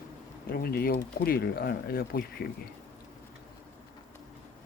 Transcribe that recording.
여러분들 이 고리를 보십시오. 이게.